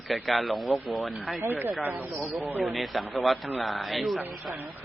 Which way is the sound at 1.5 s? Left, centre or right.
Right.